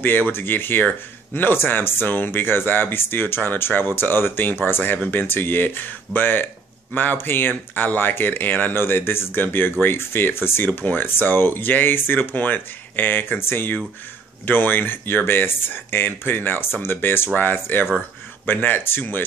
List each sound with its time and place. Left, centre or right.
0.0 s speech: left